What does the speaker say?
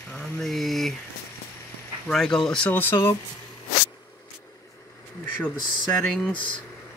On the Rigol oscilloscope, show the settings.